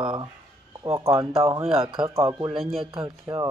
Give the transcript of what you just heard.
Ua qos ntau heev yom, khawb qos kuj laib nyiaj kawg thiab.